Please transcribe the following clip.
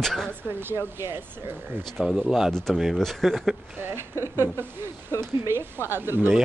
Nossa, com a GeoGuessr. A gente tava do lado também, mas... É. Meia quadra. Meia.